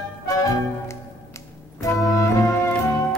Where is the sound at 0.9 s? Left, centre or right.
Left.